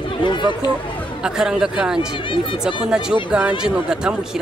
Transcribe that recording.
Numva ko akaranga kanje nifuza ko na jewe ubwanje nogatambukira.